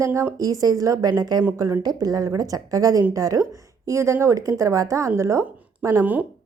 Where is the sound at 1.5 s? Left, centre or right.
Right.